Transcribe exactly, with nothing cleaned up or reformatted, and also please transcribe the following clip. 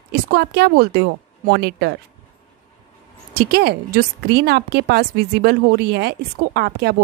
इसको आप क्या बोलते हो? मॉनिटर। ठीक है, जो स्क्रीन आपके पास विजिबल हो रही है इसको आप क्या बोलते?